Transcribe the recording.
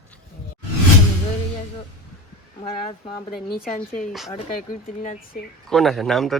તમે જોઈ રહ્યા છો, મારા હાથમાં આ બધા નિશાન છે, એ હડકાઈ કૂતરીના જ છે. કોના છે નામ તો?